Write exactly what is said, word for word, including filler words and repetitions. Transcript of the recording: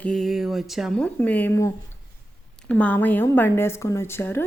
వచ్చాము. మేము మామయ్య బండి వేసుకొని వచ్చారు.